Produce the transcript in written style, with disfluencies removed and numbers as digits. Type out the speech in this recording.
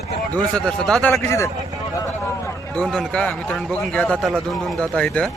270. दाताला किती तर? दोन दोन का? मित्रांनो, बघून घ्या, दाताला दोन दोन दात आहेत.